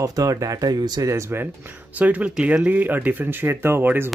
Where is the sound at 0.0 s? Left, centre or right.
Right.